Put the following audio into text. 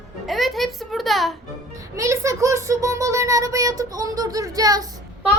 Evet, hepsi burada. Melisa koş, su bombalarını arabaya atıp onu durduracağız.